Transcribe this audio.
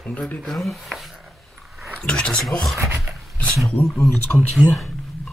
Runtergegangen. Durch das Loch. Bisschen nach unten und jetzt kommt hier.